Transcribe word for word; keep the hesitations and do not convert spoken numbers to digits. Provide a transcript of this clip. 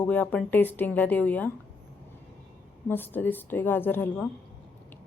बघूया आपण, टेस्टिंगला देऊया. मस्त दिसतोय गाजर हलवा.